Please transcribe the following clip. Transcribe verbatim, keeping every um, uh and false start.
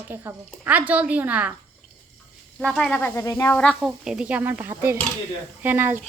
খাবো। আর জল দিও না, লাফায় লাফায় যাবে। নাও রাখো। এদিকে আমার ভাতের ফেনা।